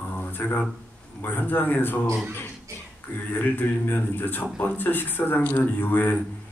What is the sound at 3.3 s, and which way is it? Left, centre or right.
A man's voice, left.